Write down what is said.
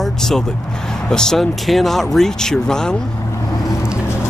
So that the sun cannot reach your vinyl.